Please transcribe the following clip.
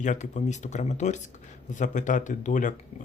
Як і по місту Краматорськ, запитати доля.